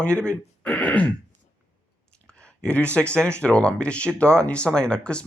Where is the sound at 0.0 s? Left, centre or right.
Left.